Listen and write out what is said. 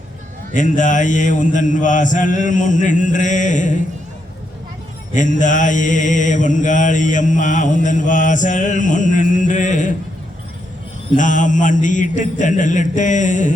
எந்தாயே உந்தன் வாசல் முன்னின்று, எந்தாயே பொன்காளி அம்மா உந்தன் வாசல் முன்னின்று, நாம் மண்டியிட்டு தண்டலிட்டு.